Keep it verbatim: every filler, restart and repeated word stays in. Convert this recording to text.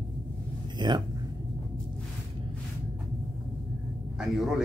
Yeah. And you roll.